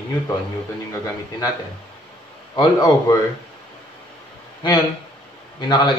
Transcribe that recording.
Newton. Newton yung gagamitin natin. All over, ngayon, may nakalagay.